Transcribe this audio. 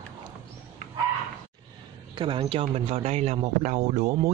Các bạn cho mình vào đây là một đầu đũa muối.